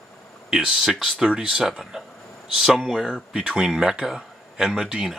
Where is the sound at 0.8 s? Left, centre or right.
Centre.